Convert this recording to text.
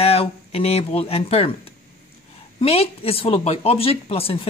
Allow, enable, and permit. Make is followed by object plus infinitive.